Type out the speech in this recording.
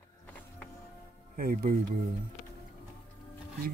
Hey, Boo Boo. Did you